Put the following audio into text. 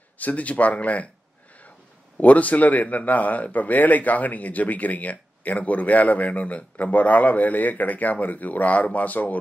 சிந்திச்சு பாருங்களேன். ஒரு சிலர் என்னன்னா, இப்ப வேலைக்காக நீங்க ஜெபிக்கிறீங்க, எனக்கு ஒரு வேலை வேணும்னு, ரொம்ப நாளா வேலையே கிடைக்காம இருக்கு, ஒரு 6 மாசம்.